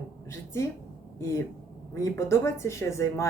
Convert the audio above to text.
Житті. І мені подобається, що я займаюся.